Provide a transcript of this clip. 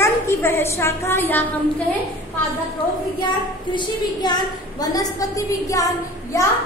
की वह शाखा, या हम कहें पादप रोग विज्ञान, कृषि विज्ञान, वनस्पति विज्ञान या